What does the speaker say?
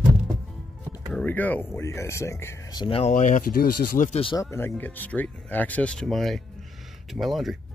There we go. What do you guys think? So now all I have to do is just lift this up and I can get straight access to my laundry.